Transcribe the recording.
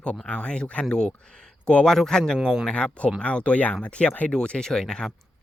ผมเอาให้ทุกท่านดู กลัวว่าทุกท่านจะงงนะครับ ผมเอาตัวอย่างมาเทียบให้ดูเฉยๆนะครับ